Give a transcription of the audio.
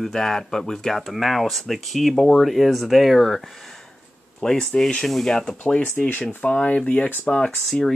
That, but we've got the mouse, the keyboard is there. PlayStation, we got the PlayStation 5, the Xbox Series.